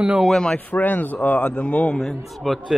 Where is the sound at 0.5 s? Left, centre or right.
Left.